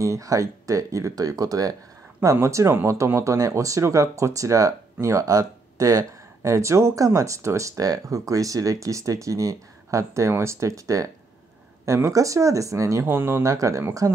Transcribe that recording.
入っているということで、まあもちろんもともとね、お城がこちらにはあって、城下町として福井市歴史的に発展をしてきて、昔はですね、日本の中でもかな